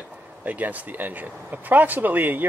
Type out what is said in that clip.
against the engine. Approximately a year.